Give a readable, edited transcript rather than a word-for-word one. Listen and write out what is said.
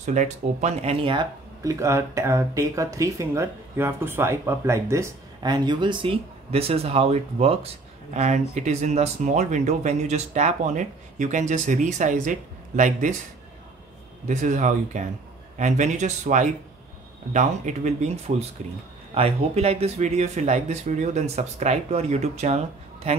So let's open any app, click, take a three finger, you have to swipe up like this, and you will see this is how it works. And it is in the small window. When you just tap on it, you can just resize it like this. This is how you can. And when you just swipe down, it will be in full screen. I hope you like this video. If you like this video, then subscribe to our YouTube channel. Thanks.